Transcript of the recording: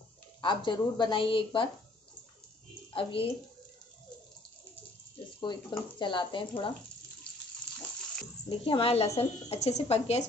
आप ज़रूर बनाइए एक बार। अब ये इसको एकदम चलाते हैं थोड़ा। देखिए हमारा लहसुन अच्छे से पक गया है।